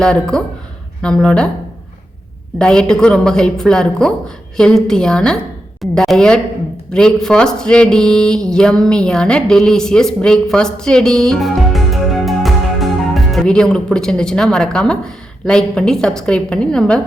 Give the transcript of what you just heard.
இருக்கும். நம்மளோட டயட்டுக்கும் ரொம்ப ஹெல்ப்ஃபுல்லாக இருக்கும். ஹெல்த்தியான diet breakfast ready. யம்மியான delicious breakfast ready. இந்த வீடியோ உங்களுக்கு பிடிச்சிருந்துச்சுன்னா மறக்காமல் லைக் பண்ணி சப்ஸ்கிரைப் பண்ணி நம்ம.